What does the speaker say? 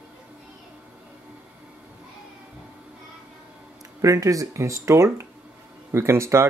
Printer is installed. We can start.